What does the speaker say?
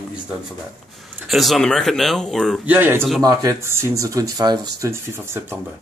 Is done for that. This is on the market now, or? Yeah, it's on the market since the 25th of September.